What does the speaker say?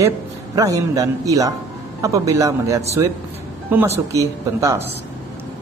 Rahim dan Ilah apabila melihat Shuib memasuki pentas.